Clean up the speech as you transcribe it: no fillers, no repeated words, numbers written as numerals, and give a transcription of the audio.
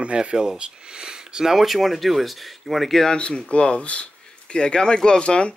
Half yellows. So now what you want to do is you want to get on some gloves. Okay, I got my gloves on.